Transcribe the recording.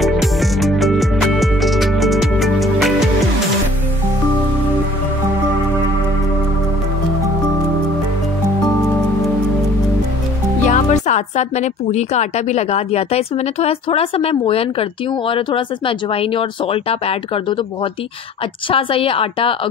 यहाँ पर साथ साथ मैंने पूरी का आटा भी लगा दिया था। इसमें मैंने थोड़ा थोड़ा सा मैं मोयन करती हूँ और थोड़ा सा इसमें अजवाइन और सॉल्ट आप ऐड कर दो तो बहुत ही अच्छा सा ये आटा।